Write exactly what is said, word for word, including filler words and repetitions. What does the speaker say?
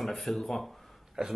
Som er fædre. Altså.